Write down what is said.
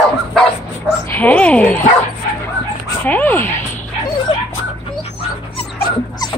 Hey. Hey.